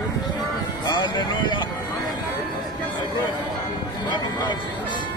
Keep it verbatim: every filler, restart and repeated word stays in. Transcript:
Hallelujah.